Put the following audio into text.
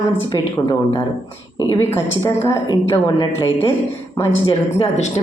మంది పెట్టుకుంటూ ఉంటారు. ఇవి ఖచ్చితంగా ఇంట్లో ఉన్నట్లయితే మంచి జరుగుతుంది, అదృష్టం.